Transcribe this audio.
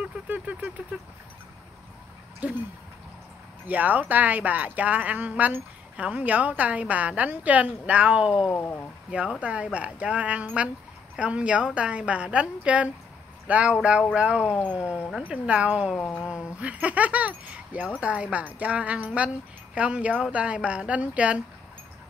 Vỗ tay bà cho ăn bánh, không vỗ tay bà đánh trên đầu. Vỗ tay bà cho ăn bánh, không vỗ tay bà đánh trên đầu, đầu, đầu, đánh trên đầu. Vỗ tay bà cho ăn bánh, không vỗ tay bà đánh trên.